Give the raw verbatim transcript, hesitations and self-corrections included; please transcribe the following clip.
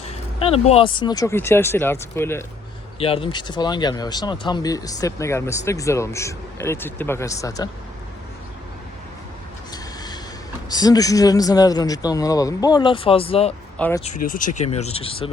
Yani bu aslında çok ihtiyaç değil artık, böyle yardım kiti falan gelmeye başladı ama tam bir stepne gelmesi de güzel olmuş. Elektrikli bagaj zaten. Sizin düşünceleriniz nelerdir? Öncelikle onları alalım. Bu aralar fazla araç videosu çekemiyoruz açıkçası.